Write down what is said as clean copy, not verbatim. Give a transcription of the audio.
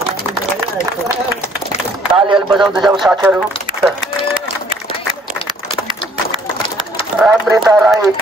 तालीहरू बजाउँदै जाउँ साथीहरू। रामरीता राई।